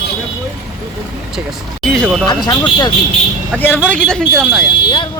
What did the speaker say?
ঠিক আছে, কি হয়েছে ঘটনা? আমি স্নান করতে আছি। আচ্ছা, এরপরে কি শুনছিলাম না? এরপর।